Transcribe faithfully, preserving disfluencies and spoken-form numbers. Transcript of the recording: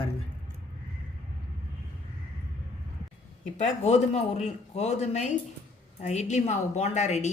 பாருங்கள், இப்போ கோதுமை உருள் கோதுமை இட்லி மாவு போண்டா ரெடி.